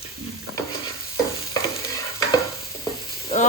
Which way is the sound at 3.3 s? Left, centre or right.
Centre.